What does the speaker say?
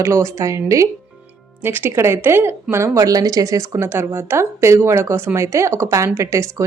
వస్తాయండి. నెక్స్ట్ ఇక్కడైతే మనం వడలన్నీ చేసేసుకున్న తర్వాత పెరుగు వడ కోసం అయితే ఒక ప్యాన్ పెట్టేసుకొని.